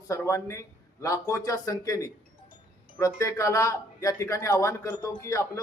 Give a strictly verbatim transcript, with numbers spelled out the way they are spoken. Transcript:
सर्वांनी लाखोच्या संख्येने प्रत्येकाला या ठिकाणी आवाहन करतो की आपलं.